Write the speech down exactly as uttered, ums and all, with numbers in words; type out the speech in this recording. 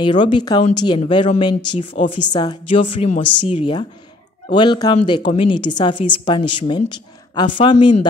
Nairobi County Environment Chief Officer Geoffrey Mosiria welcomed the community service punishment, affirming.